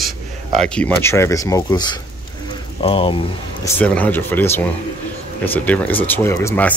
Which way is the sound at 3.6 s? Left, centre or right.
Centre.